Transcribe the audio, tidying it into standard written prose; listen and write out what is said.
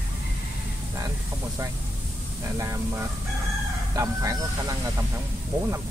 Là anh không còn xoay, là làm tầm khoảng có khả năng là tầm khoảng 4-5.